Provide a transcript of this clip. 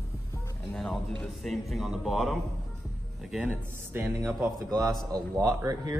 And then I'll do the same thing on the bottom. Again, it's standing up off the glass a lot right here.